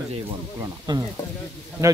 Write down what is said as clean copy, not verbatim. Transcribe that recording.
Zey vano, Kurana.